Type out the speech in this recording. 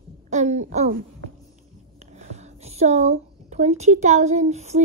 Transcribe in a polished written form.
And so 20,000 Fleas.